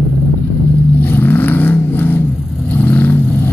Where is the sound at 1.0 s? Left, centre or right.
Left.